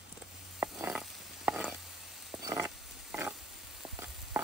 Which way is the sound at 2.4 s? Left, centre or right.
Centre.